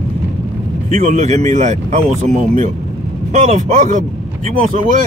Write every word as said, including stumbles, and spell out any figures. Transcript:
You gonna look at me like, I want some more milk. Motherfucker, you want some what?